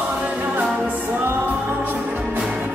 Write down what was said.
향해서.